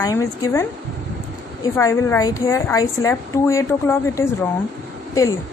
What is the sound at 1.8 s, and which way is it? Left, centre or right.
A woman's voice, centre.